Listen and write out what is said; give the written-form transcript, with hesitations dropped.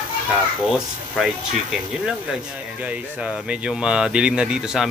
Tapos, fried chicken. Yun lang, guys. And guys, medyo madilim na dito sa amin.